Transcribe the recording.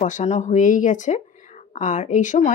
কষানো হয়েই গেছে। আর এই সময়।